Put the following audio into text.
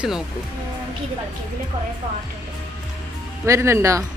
നോക്കൂ. നമുക്കിത് കളിക്കാം. ഇതിൽ കുറേ പാട്ടുണ്ട്. വരുന്നുണ്ടോ?